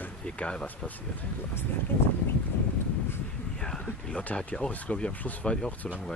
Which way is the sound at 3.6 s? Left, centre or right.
Centre.